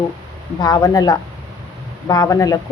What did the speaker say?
భావనలకు.